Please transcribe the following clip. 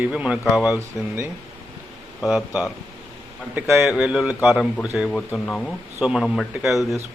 ఇవి మనకు కావాల్సింది పదార్థాలు. మట్టికాయ వెల్లుల్లి కారం ఇప్పుడు చేయబోతున్నాము. సో మనం మట్టికాయలు.